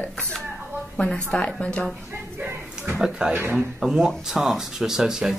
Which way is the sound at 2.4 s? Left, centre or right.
Right.